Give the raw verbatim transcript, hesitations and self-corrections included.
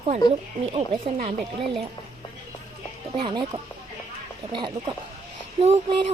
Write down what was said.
ก่อนลูกมีโอไปสนามเด็กเล่นแล้ว เดี๋ยวไปหาแม่ก่อน เดี๋ยวไปหาลูกก่อน ลูกแม่